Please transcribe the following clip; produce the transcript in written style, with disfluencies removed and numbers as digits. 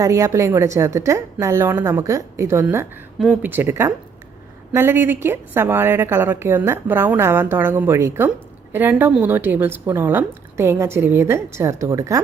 കരിയാപ്പിലയും കൂടെ ചേർത്തിട്ട് നല്ലോണം നമുക്ക് ഇതൊന്ന് മൂപ്പിച്ചെടുക്കാം. നല്ല രീതിക്ക് സവാളയുടെ കളറൊക്കെ ഒന്ന് ബ്രൗൺ ആവാൻ തുടങ്ങുമ്പോഴേക്കും 2-3 ടേബിൾ സ്പൂണോളം തേങ്ങ ചിരവിയത് ചേർത്ത് കൊടുക്കാം.